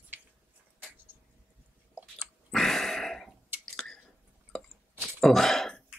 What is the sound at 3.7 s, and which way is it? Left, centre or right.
Chewing, centre.